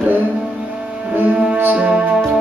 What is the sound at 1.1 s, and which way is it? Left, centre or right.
Music, right.